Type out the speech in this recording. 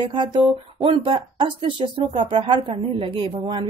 देखा तो उन पर अस्त्र शस्त्रों का प्रहार करने लगे। भगवान।